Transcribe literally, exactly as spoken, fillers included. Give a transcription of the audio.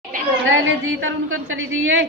ले ले जी तर उनको चली जाइए।